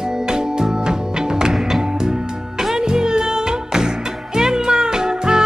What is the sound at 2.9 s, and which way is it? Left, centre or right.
Music, right.